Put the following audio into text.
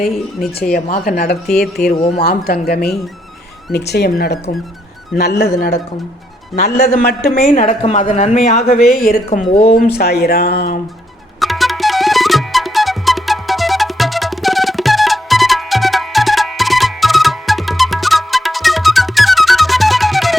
நிச்சயமாக நடத்தியே தீர்வோம். ஆம் தங்கமே, நிச்சயம் நடக்கும். நல்லது நடக்கும். நல்லது மட்டுமே நடக்கும். அது நன்மையாகவே இருக்கும். ஓம் சாயிராம்.